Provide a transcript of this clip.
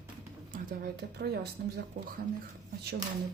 А давайте прояснимо закоханих. А чого не